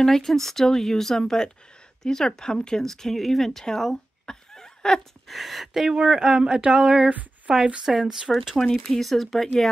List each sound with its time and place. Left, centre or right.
0.0 s speech: centre
5.3 s speech: centre
7.1 s speech: right
7.8 s speech: centre
8.5 s speech: centre